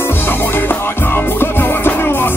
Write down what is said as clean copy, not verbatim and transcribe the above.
No money can't put. But what you want?